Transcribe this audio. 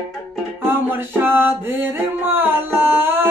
আমার সাধের মালা।